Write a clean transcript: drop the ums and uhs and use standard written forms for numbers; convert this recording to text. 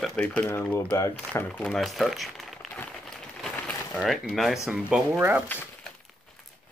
That they put in a little bag. It's kind of cool, nice touch. All right, nice and bubble wrapped.